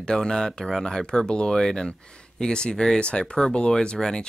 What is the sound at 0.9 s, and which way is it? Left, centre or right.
Speech, centre.